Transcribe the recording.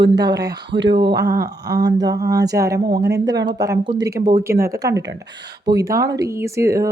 എന്താ പറയുക, ഒരു എന്താ ആചാരമോ അങ്ങനെ എന്ത് വേണോ പറയാം, കുന്തിരിക്കം പുകയ്ക്കുന്നതൊക്കെ കണ്ടിട്ടുണ്ട്. അപ്പോൾ ഇതാണൊരു ഈസി.